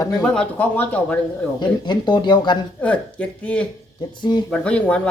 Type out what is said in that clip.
ไปเบิ่งเอาเจ้าของหัวเจ้าบัดนี้เออ เห็นตัวเดียวกัน เออ 74 74 บัดพอยังหวน